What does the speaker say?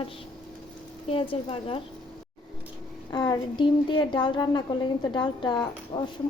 পেঁয়াজের বাগার। আর ডিম দিয়ে ডাল রান্না করলে কিন্তু ডালটা।